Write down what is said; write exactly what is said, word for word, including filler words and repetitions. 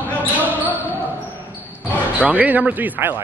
Bro, I'm getting number three's highlight.